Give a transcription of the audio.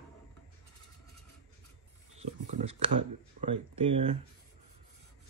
So I'm gonna cut right there.